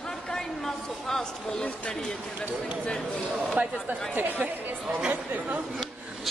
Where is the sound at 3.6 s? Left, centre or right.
Right.